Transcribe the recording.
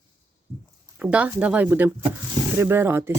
Да, давай будемо прибирати.